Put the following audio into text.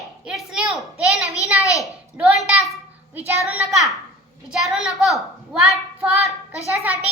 It's new. ते नवीन आहे. Don't ask. विचारू नका, विचारू नको. What for? कशासाठी?